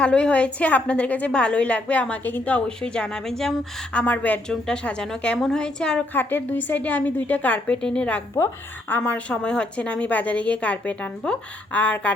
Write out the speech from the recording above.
ভালোই হয়েছে, আপনাদের কাছে ভালোই লাগবে। আমাকে কিন্তু অবশ্যই জানাবেন যে আমার বেডরুমটা সাজানো কেমন হয়েছে। আর খাটের দুই সাইডে আমি দুইটা কার্পেট এনে রাখবো, আমার সময় হচ্ছে না, আমি বাজারে গিয়ে কার্পেট আনবো। আর।